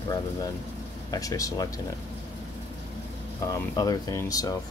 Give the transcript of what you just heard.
rather than actually selecting it. Other things, so